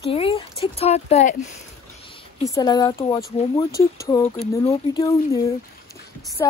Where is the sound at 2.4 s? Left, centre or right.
Centre.